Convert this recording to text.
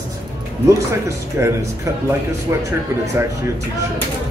Looks like a, and it's cut like a sweatshirt, but it's actually a t-shirt.